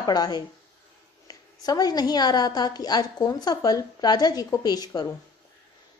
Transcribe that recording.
पड़ा है। समझ नहीं आ रहा था कि आज कौन सा फल राजा जी को पेश करूं।